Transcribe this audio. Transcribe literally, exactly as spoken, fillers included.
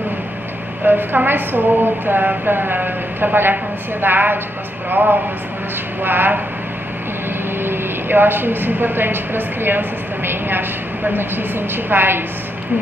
Ficar mais solta, para trabalhar com ansiedade, com as provas, com o vestibular. E eu acho isso importante para as crianças também, acho importante incentivar isso.